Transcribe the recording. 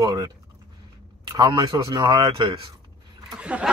How am I supposed to know how that tastes?